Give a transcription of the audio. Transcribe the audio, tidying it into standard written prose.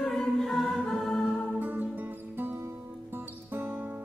In heaven.